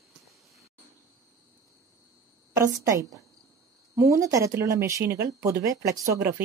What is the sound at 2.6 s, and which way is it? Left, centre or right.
Speech, right.